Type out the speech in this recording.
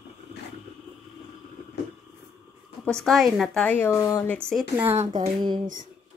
Tapos kain na tayo. Let's eat na, guys.